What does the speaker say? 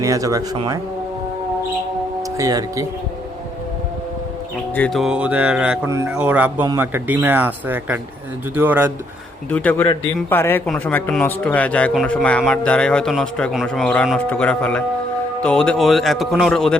নিয়ে যাবো এক সময়, এই আর কি। যেহেতু ওদের এখন ওর আব্বু আম্মু একটা ডিমে আছে একটা, যদিও ওরা দুইটা করে ডিম পারে, কোনো সময় একটা নষ্ট হয়ে যায়, কোনো সময় আমার দ্বারাই হয়তো নষ্ট হয়, কোনো সময় ওরা নষ্ট করে ফেলে। তো ওদের এতক্ষণ ওদের।